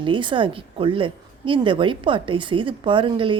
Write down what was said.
லேசாகிக் கொள்ள இந்த வழிபாட்டை செய்து பாருங்களே.